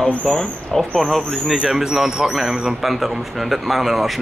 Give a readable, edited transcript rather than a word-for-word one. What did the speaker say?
Aufbauen. Aufbauen hoffentlich nicht, wir müssen noch einen Trockner, irgendwie so ein Band darum schnüren. Das machen wir nochmal schnell.